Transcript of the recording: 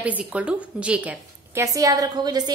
Is equal to j cap. कैसे याद रखोगे? जैसे।